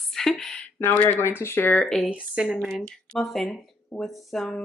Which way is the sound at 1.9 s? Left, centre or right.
Centre.